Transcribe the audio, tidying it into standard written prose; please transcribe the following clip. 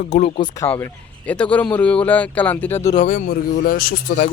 Glucose খাওয়াবেন। এতে করে মুরগিগুলো ক্লান্তিটা দূর হবে, মুরগিগুলো সুস্থ থাকবে।